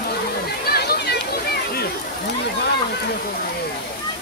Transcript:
Hier, moet je je vader een knuffel geven.